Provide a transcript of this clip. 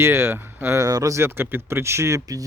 Є розетка під причіп.